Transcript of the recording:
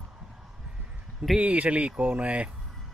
Dieselikone.